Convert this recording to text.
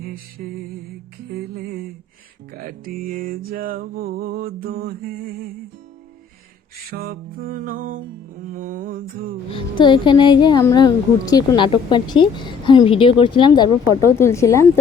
হেসে খেলে কাটিয়ে যাব দোহে স্বপ্ন মধু। তো এখানে এই যে আমরা ঘুরছি, একটু নাটক পাচ্ছি, আমি ভিডিও করছিলাম, তারপর ফটোও তুলছিলাম। তো।